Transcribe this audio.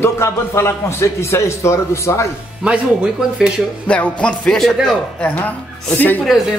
Tô acabando de falar com você que isso é a história do SAI. Mas o ruim quando fecha. É, quando fecha. Entendeu? Uhum. Se, por exemplo,